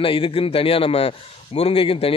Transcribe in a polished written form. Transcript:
இதுக்குன்னு தனியாக நம்ம முருங்கைக்குன்னு தனியாக.